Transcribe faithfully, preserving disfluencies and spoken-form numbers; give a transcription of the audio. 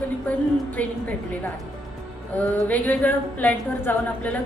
पण ट्रेनिंग भेटलेलं आहे. अ, वेगवेगळ्या प्लॅन्टवर जाऊन आपल्याला.